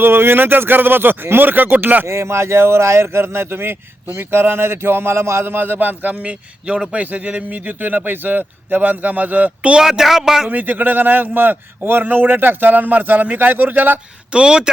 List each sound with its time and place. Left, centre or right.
0.0 s speech: right
2.0 s speech: right
6.7 s a man's voice: right
7.0 s a man's voice: right
9.7 s speech: centre
10.5 s a man's voice: right
14.3 s speech: centre